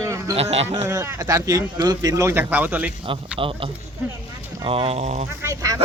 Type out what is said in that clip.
อาจารย์ปิงดูปินลงจากเสาตัวเล็ก เอาเอาเอา อ๋อ ถ้าใครถาม